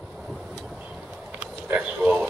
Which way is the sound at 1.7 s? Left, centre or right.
Centre.